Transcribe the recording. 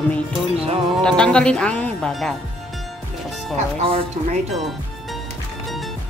Tomato, no? So, tatanggalin ang balat. Of course. Cut our tomato.